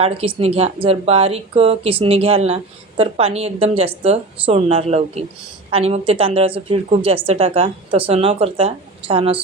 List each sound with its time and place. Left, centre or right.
0.0 s speech: right